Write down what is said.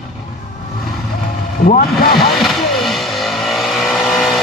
One car high speed.